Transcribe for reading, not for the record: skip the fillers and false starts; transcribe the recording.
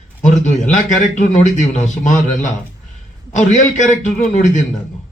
ಅವ್ರದ್ದು ಎಲ್ಲ ಕ್ಯಾರೆಕ್ಟ್ರು ನೋಡಿದ್ದೀವಿ ನಾವು ಸುಮಾರು ಎಲ್ಲ. ಅವ್ರ ರಿಯಲ್ ಕ್ಯಾರೆಕ್ಟರ್ನು ನೋಡಿದ್ದೀನಿ ನಾನು.